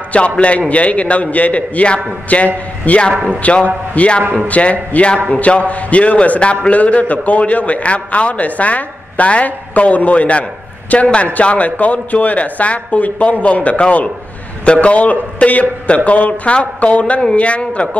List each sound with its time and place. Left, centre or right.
0.1 s a man's voice: left